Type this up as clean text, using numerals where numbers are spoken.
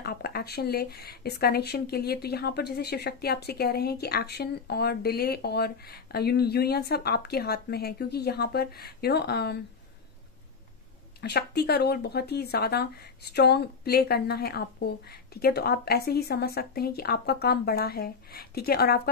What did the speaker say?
आपका एक्शन ले इस कनेक्शन के लिए। तो यहाँ पर जैसे शिव शक्ति आपसे कह रहे हैं कि एक्शन और डिले और यूनियन सब आपके हाथ में है, क्योंकि यहाँ पर शक्ति का रोल बहुत ही ज्यादा स्ट्रॉन्ग प्ले करना है आपको, ठीक है। तो आप ऐसे ही समझ सकते हैं कि आपका काम बड़ा है, ठीक है, और आपका।